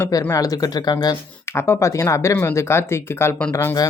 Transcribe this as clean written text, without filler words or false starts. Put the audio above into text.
பேருமே அழுதுகிட்டு இருக்காங்க. அப்போ பார்த்தீங்கன்னா அபிராமி வந்து கார்த்திக்கு கால் பண்ணுறாங்க.